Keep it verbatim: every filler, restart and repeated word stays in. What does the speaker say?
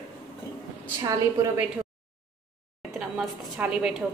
छाली पूरा बैठो, इतना मस्त छाली बैठो।